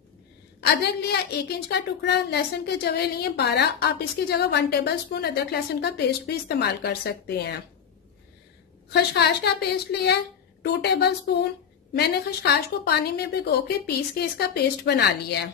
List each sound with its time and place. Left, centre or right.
0.6 s a woman's voice: left
8.9 s a woman's voice: left